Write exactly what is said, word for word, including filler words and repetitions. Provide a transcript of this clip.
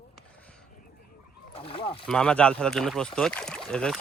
মামা জাল ফেলার জন্য প্রস্তুত। এই যে।